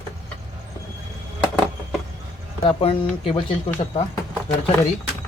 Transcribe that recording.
तर आपण cable change करू शकता घरच्या घरी.